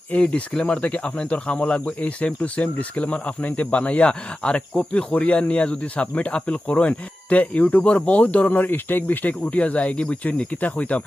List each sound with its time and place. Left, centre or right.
0.1 s speech: left